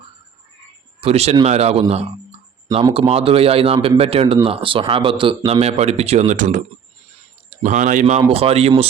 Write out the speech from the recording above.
പുരുഷന്മാരാകുന്ന നമുക്ക് മാതൃകയായി നാം പിൻപറ്റേണ്ടുന്ന സ്വഹാബത്ത് നമ്മെ പഠിപ്പിച്ചു തന്നിട്ടുണ്ട്. മഹാനായ ഇമാം ബുഖാരിയും.